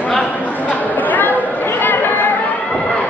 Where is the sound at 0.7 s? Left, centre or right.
Left.